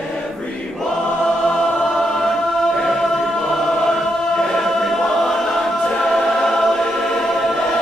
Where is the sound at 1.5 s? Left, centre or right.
Centre.